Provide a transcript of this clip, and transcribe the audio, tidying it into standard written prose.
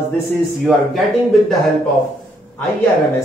This is you are getting with the help of IRMSA.